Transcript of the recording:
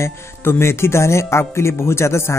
तो मेथी दाने आपके लिए बहुत ज़्यादा।